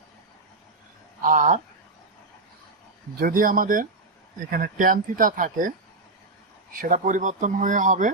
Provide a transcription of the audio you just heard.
আর যদি আমাদের এখানে ট্যান থিটা থাকে, সেটা পরিবর্তন হয়ে হবে।